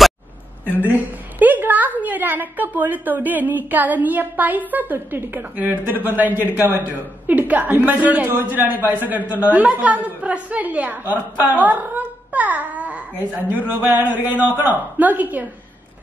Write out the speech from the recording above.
എന്ത്? ഈ ഗ്ലാസ് നീ ഒരു അനക്ക പോലെ തൊടി എണീക്കാതെ നീ ആ പൈസ തൊട്ടെടുക്കണം. എടുത്തിട്ട് ഇപ്പൊ എന്താ എനിക്ക് എടുക്കാൻ പറ്റുമോ? എടുക്കാം. ഇമ്മച്ചോട് ചോദിച്ചിട്ടാണ് ഈ പൈസ ഒക്കെ എടുത്തോണ്ടോ? ഉമ്മക്കാന്ന് പ്രശ്നമില്ല. ഉറപ്പാണോ? ഉറപ്പാ. ഗൈസ്, 500 രൂപയാണ്. ഒരു കൈ നോക്കണോ? നോക്കിക്കോ.